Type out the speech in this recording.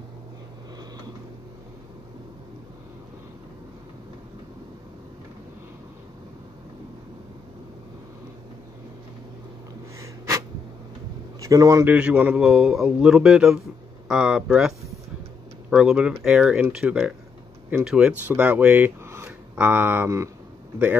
What you're going to want to do is you want to blow a little bit of breath or a little bit of air into it, so that way the air